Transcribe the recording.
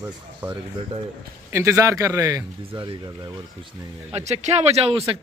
बस फारिग बैठा है, इंतज़ार कर रहे हैं। इंतज़ार ही कर रहा है और कुछ नहीं है। अच्छा, क्या वजह हो सकती?